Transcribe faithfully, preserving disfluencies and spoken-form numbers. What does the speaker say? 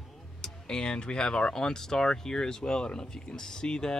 And we have our OnStar here as well. I don't know if you can see that.